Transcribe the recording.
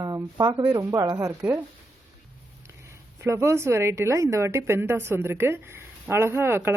பார்க்கவே ரொம்ப அழகாக இருக்குது. ஃப்ளவர்ஸ் வெரைட்டியில் இந்த வாட்டி பெந்தாஸ் வந்திருக்கு. அழகாக கலர்.